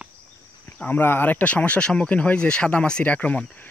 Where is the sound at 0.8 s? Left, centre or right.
Left.